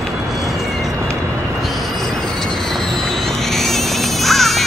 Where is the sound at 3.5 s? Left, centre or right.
Centre.